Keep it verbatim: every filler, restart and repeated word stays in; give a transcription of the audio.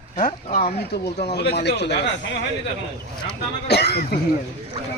হ্যাঁ, আমি তো বলতাম আমার মালিক চলে গেছে।